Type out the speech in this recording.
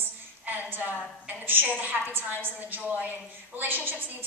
And share the happy times and the joy. And relationships need